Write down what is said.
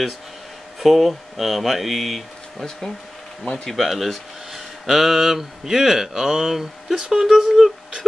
4, Mighty, what's it called? Mighty Battlers. Yeah, this one doesn't look too